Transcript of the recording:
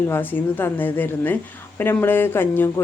അയൽവാസിന്ന് തന്നതായിരുന്നു. അപ്പോൾ നമ്മൾ കഞ്ഞിയും.